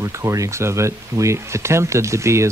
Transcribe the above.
Recordings of it. We attempted to be as